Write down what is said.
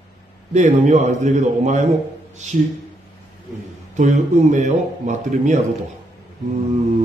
例の身は歩いてるけど、お前も死という運命を待ってる身やぞと。